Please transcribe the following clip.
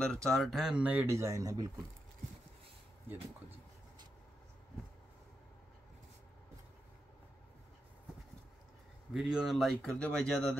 Colour chart है, नए design है बिल्कुल। ये देखो जी, वीडियो ने लाइक कर दो भाई, ज्यादा।